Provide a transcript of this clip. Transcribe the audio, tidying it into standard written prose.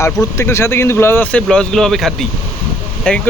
আর প্রত্যেকটার সাথে কিন্তু ব্লাউজ আছে, ব্লাউজগুলো হবে খাড্ডি। এক।